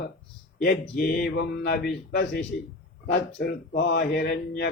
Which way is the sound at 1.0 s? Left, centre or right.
Left.